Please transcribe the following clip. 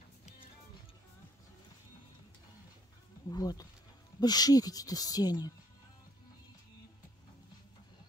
Вот. Большие какие-то все они.